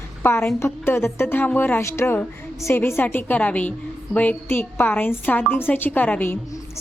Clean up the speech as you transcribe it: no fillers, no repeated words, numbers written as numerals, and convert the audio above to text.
पारायण फक्त दत्तधाम व राष्ट्र सेवेसाठी करावे. वैयक्तिक पारायण 7 दिवसाचे करावे.